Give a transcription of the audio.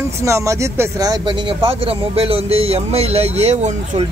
Friends, நான் மஜித் பேசுகிறேன். இப்போ நீங்கள் பார்க்குற மொபைல் வந்து எம்ஐயில் A1 சொல்லிட்டு.